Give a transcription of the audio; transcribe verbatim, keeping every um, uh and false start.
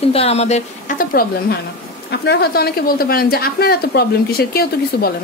কিন্তু আর আমাদের এত প্রবলেম হয় না। আপনারা হয়তো অনেকে বলতে পারেন যে আপনার এত প্রবলেম কিসের, কেউ তো কিছু বলে না।